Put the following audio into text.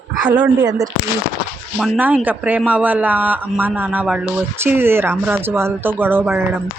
Hello అండి అందరికీ. మొన్న ఇంకా ప్రేమ వాళ్ళ అమ్మ నాన్న వాళ్ళు వచ్చి రామరాజు వాళ్ళతో గొడవ పడడం.